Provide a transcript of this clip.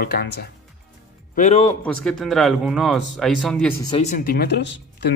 Alcanza. Pero, pues, ¿qué tendrá? Algunos, ahí son 16 centímetros.